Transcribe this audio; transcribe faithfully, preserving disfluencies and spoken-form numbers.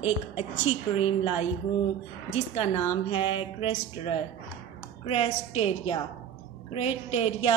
एक अच्छी क्रीम लाई हूँ जिसका नाम है क्रेस्टर क्रेस्टेरिया क्रेटेरिया।